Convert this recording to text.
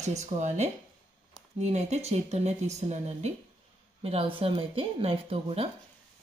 చేసుకోవాలి. నేనైతే చేత్తోనే తీస్తున్నానండి, మీరు అవసరమైతే నైఫ్తో కూడా.